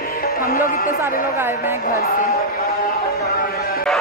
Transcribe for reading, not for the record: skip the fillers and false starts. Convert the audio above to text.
हम लोग इतने सारे लोग आए हुए हैं घर से।